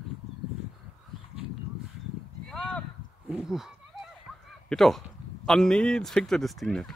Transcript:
Geht doch. Ah nee, jetzt fängt er das Ding nicht.